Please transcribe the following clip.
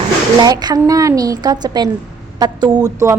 และข้างหน้านี้ก็จะเป็นประตูตัว